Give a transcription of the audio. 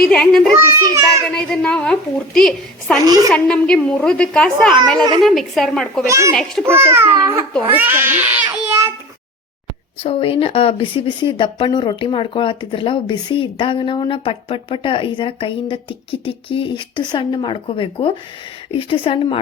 ಇದು ಹೆಂಗಂದ್ರೆ ಬಿಸಿ ಇದ್ದಾಗನ ಇದನ್ನ ನಾವು ಪೂರ್ತಿ ಸಣ್ಣ ಸಣ್ಣ ನಮಗೆ ಮುರಿದ ಕಾಸ ಆಮೇಲೆ ಅದನ್ನ ಮಿಕ್ಸರ್ ಮಾಡ್ಕೋಬೇಕು. ನೆಕ್ಸ್ಟ್ ಪ್ರೊಸೆಸ್ ನಾನು ನಿಮಗೆ ತೋರಿಸ್ತೇನೆ. ಸೊ ಏನು ಬಿಸಿ ಬಿಸಿ ದಪ್ಪನು ರೊಟ್ಟಿ ಮಾಡ್ಕೊಳತ್ತಿದ್ರಲ್ಲ, ಅವು ಬಿಸಿ ಇದ್ದಾಗ ನಾವು ಪಟ್ ಪಟ್ ಪಟ್ ಈ ಥರ ಕೈಯಿಂದ ತಿಕ್ಕಿ ತಿಕ್ಕಿ ಇಷ್ಟು ಸಣ್ಣ ಮಾಡ್ಕೋಬೇಕು. ಇಷ್ಟು ಸಣ್ಣ.